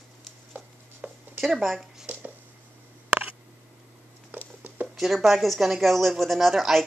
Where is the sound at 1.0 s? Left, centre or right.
Right.